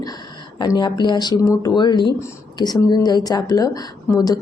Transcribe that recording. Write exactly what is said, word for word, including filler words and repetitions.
आणि आपली अशी मूठ वळली की समजून जायचं आपलं मोदक.